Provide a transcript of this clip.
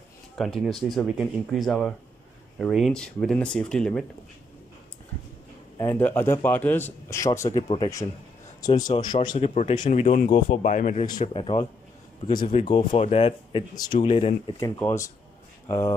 Continuously, so we can increase our range within a safety limit. And the other part is short circuit protection. So in short circuit protection, we don't go for bimetallic strip at all, because if we go for that, it's too late and it can cause